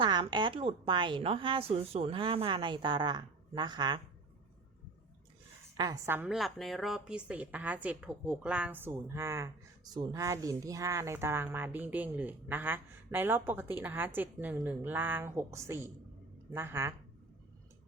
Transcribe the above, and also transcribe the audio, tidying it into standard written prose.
3 แอดหลุดไปเนาะ5005 มาในตารางนะคะ อ่ะสำหรับในรอบพิเศษนะคะ766ล่าง 05 05 ดินที่ 5 ในตารางมาเด้งๆเลยนะคะ ในรอบปกตินะคะ 711ล่าง 64 นะคะ